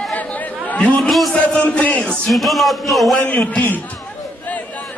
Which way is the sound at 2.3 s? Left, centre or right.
Centre.